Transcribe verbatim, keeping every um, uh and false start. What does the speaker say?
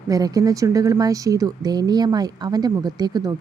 വിറയ്ക്കുന്ന ചുണ്ടുകളുമായി ഷീതു ദയനീയമായി അവന്റെ മുഖത്തേക്ക് നോക്കി.